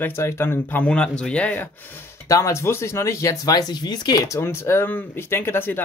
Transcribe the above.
Vielleicht sage ich dann in ein paar Monaten so, yeah, damals wusste ich noch nicht, jetzt weiß ich, wie es geht. Und ich denke, dass ihr da